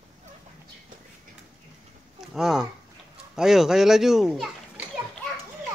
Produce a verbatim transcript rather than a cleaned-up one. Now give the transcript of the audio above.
Ah. Ayo, ayo laju.